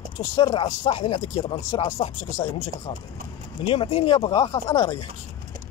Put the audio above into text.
تصر على الصح لين يعطيك اياه، طبعا تصر على الصح بشكل صحيح مو بشكل خاطئ. من يوم اعطيني اللي ابغاه خلاص أنا اريحك.